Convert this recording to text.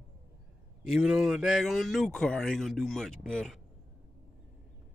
Even on a daggone new car, ain't gonna do much better.